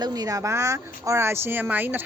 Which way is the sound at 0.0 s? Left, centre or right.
Right.